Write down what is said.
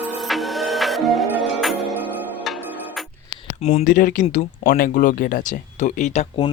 মন্দিরের কিন্তু অনেকগুলো গেট আছে, তো এইটা কোন